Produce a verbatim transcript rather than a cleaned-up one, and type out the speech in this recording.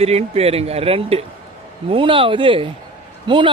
பேருங்க. ரெண்டு. மூணாவது மூணாவது.